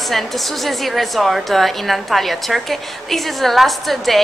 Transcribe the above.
Suzezil Resort in Antalya, Turkey. This is the last day.